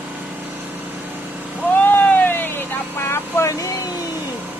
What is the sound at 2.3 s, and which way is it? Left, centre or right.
Vehicle, left.